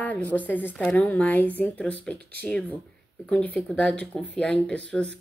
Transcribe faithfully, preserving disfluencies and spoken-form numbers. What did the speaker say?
Vocês estarão mais introspectivo e com dificuldade de confiar em pessoas.